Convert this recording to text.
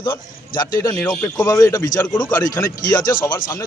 যাতে এটা নিরপেক্ষভাবে এটা বিচার করুক, আর এখানে কি আছে সবার সামনে।